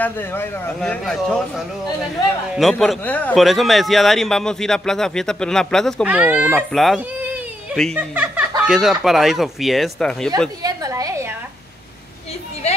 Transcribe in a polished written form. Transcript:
No, por eso me decía Darin, vamos a ir a Plaza Fiesta, pero una plaza es como una plaza. Sí. ¿Qué es el Paraíso Fiesta? Yo pues siguiéndola a ella, ¿va? Y si ve.